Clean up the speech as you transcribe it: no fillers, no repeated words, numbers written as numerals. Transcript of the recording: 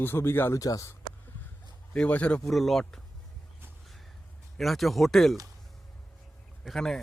200 বিঘা আলু চাষ এই বছরে পুরো লট। এটা হচ্ছে হোটেল, এখানে।